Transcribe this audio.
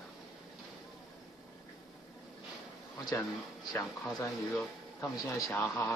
我讲夸张一点说，他们现在想要哈哈。